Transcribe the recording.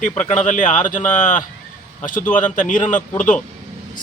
ಈ ಪ್ರಕರಣದಲ್ಲಿ 6 ಜನ ಅಶುದ್ಧವಾದಂಥ ನೀರನ್ನು ಕುಡಿದು.